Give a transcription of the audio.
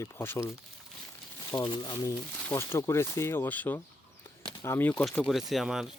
ফসল ফল আমি কষ্ট করেছি, অবশ্য আমিও কষ্ট করেছি আমার।